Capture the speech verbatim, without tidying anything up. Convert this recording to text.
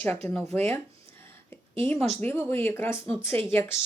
Почати нове. І, можливо, ви якраз, ну, це як.